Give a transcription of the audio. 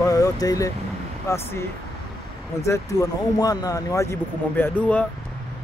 Yoyote ile, basi mwenzetu anaumwa na ni wajibu kumwombea dua.